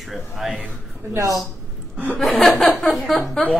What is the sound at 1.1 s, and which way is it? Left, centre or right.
Speech, right.